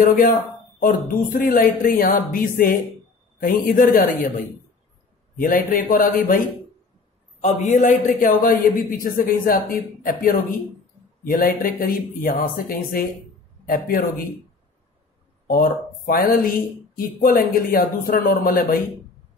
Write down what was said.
हो गया। और दूसरी लाइट रे यहां बी से कहीं इधर जा रही है भाई, ये लाइट रे एक और आ गई भाई। अब ये लाइट रे क्या होगा, ये भी पीछे से कहीं से आती अपियर होगी, ये लाइट रे करीब यहां से कहीं से अपियर होगी और finally equal angle या दूसरा नॉर्मल है भाई।